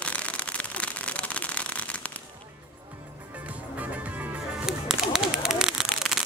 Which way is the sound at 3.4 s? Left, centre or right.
Right.